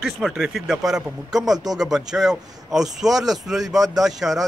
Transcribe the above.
قسمه ټریفیک د پاره په مکمل توګه بند شوی او 14 ورځې بعد دا شاهراه.